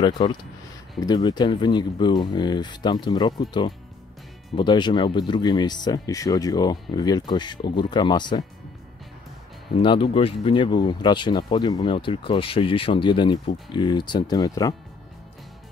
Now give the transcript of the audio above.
Rekord. Gdyby ten wynik był w tamtym roku, to bodajże miałby drugie miejsce, jeśli chodzi o wielkość ogórka, masę. Na długość by nie był raczej na podium, bo miał tylko 61,5 cm.